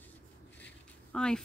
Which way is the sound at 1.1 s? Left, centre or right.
Centre.